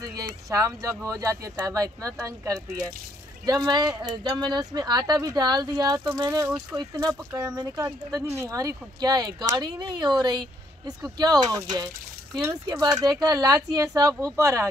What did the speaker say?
ये शाम जब हो जाती है तैबा इतना तंग करती है। जब मैंने उसमें आटा भी डाल दिया तो मैंने उसको इतना पकाया, मैंने कहा पता नहीं निहारी को क्या है, गाढ़ी नहीं हो रही, इसको क्या हो गया है। फिर उसके बाद देखा लाचियाँ सब ऊपर आ।